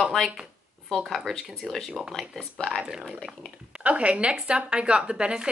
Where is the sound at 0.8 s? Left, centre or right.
Centre.